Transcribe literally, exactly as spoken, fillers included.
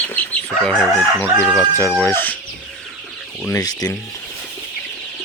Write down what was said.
Super hybrid মুরগির বাচ্চার বয়স উনিশ দিন।